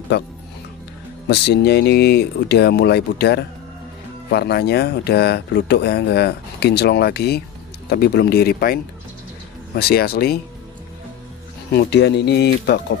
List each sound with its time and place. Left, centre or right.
0.1 s speech: left
11.7 s speech: left